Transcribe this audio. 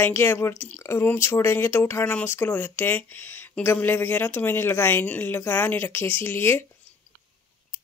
आएंगे, अब रूम छोड़ेंगे तो उठाना मुश्किल हो जाते हैं गमले वगैरह, तो मैंने लगा नहीं रखे इसीलिए।